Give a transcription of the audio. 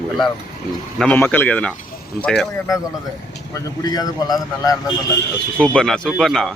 எல்லாரும். நம்ம மக்களுக்கு எதுனா மக்களுக்கு என்ன சொல்றது, கொஞ்சம் குடிக்காத கொள்ளாத நல்லா இருந்தா நல்லது. சூப்பர்ண்ணா, சூப்பர்ண்ணா.